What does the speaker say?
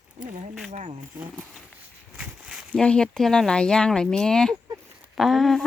นี่บ่ให้ไม่ว่างกันจ้ะ อย่าเฮ็ดเทื่อละหลายอย่างหลายแม่ป้า